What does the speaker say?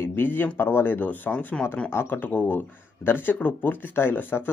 BGM పర్వాలేదు. Songs మాత్రం ఆకట్టుకోవు. దర్శకుడు పూర్తి స్థాయిలో సక్సెస్.